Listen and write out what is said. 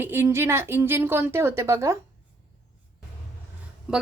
Engine कोणते होते बघा.